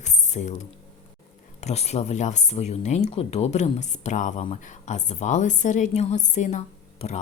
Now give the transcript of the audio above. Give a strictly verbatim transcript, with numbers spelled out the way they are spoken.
Сил. Прославляв свою неньку добрими справами, а звали середнього сина.